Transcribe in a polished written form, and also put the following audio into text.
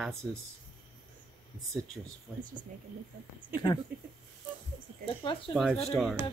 Molasses and citrus flavor. It's just making this up. The question 5 stars.